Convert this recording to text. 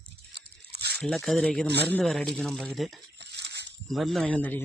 ஃபுல்லாக கதிர் வைக்கிறது. மருந்து வேறு அடிக்கணும் பகுது. மருந்து வாங்கி வந்து அடிக்கணும்.